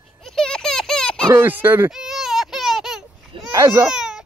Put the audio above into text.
Ko seni. Aisa.